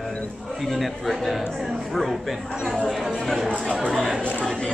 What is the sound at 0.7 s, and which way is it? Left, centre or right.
Speech, centre.